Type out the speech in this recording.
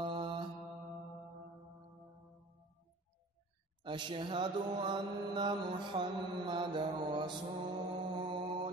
أشهد أن محمدا رسول.